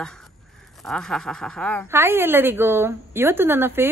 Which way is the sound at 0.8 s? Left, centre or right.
Centre.